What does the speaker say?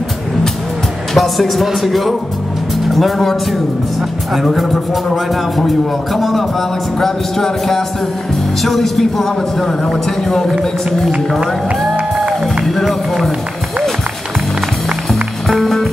About 6 months ago, and learned our tunes. And we're going to perform it right now for you all. Come on up, Alex, and grab your Stratocaster. Show these people how it's done, how a 10-year-old can make some music, all right? Give it up for him.